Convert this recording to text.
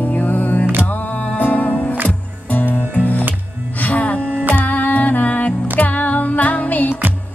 優の畑中真美。